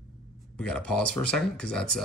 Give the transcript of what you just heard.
We got to pause for a second because that's